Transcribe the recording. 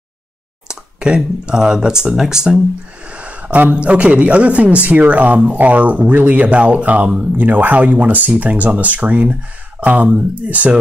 Okay, that's the next thing. Okay, the other things here are really about you know, how you want to see things on the screen. So